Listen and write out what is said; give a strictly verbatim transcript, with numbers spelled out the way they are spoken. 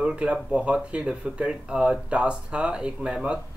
Club बहुत ही difficult task था, एक मेमथ।